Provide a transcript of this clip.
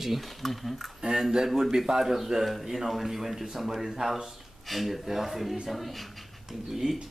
And that would be part of the, you know, when you went to somebody's house and if they offered you something to eat.